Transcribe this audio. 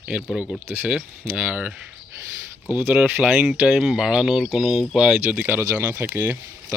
এরপরও করতেছে। আর কবুতরের ফ্লাইং টাইম বাড়ানোর কোনো উপায় যদি কারো জানা থাকে।